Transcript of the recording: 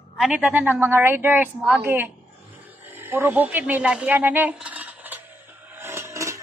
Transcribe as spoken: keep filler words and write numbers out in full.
Ani tanan ang mga riders moagi. Puro bukid may lagian ani.